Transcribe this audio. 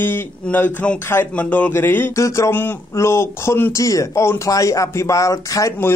នៅក្នុងខេត្តមណ្ឌលគិរី គឺក្រុមលោកខុនជាប្អូនថ្លៃអភិបាលខេត្តមួយ។